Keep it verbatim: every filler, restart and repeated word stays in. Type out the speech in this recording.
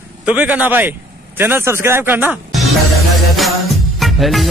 तू भी करना भाई, चैनल सब्सक्राइब करना।